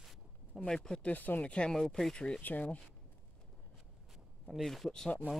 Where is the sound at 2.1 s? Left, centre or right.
Centre.